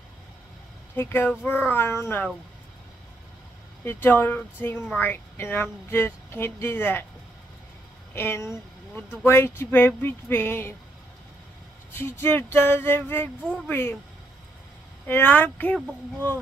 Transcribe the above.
Take over, I don't know. It don't seem right, and I just can't do that. And with the way she babies me, she just does everything for me. And I'm capable.